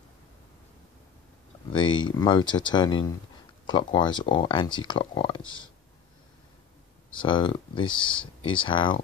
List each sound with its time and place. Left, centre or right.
1.7 s a sound: centre
2.0 s speech: centre
7.2 s speech: centre